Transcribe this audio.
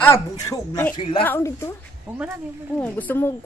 Ah, busog na sila. Kaon dito. Human na. Oh, gusto mo.